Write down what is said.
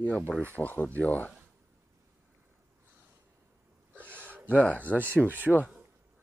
И обрыв, по ходу дела. Да, за сим все.